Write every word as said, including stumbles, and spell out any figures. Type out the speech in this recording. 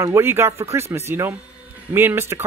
What you got for Christmas, you know? Me and Mister